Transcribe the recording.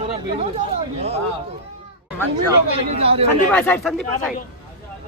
Sandeep side, Sandeep side.